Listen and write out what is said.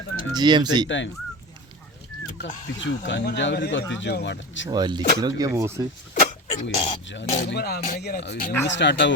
GMC. Time കത്തിച്ചു, കഞ്ചാവ് കത്തിച്ചു, മടച്ചു. വലിക്കനൊക്കെയാ ബോസ്. ഇന്ന് സ്റ്റാർട്ടാവും.